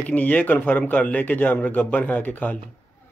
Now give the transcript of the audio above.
लेकिन ये कंफर्म कर ले कि जानवर गब्बन है कि खाली।